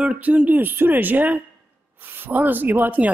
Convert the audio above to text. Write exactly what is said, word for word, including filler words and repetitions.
Örtündüğü sürece farz ibadetini.